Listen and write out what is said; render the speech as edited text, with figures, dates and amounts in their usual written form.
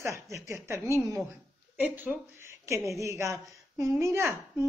Ya estoy hasta el mismo esto que me diga, mira,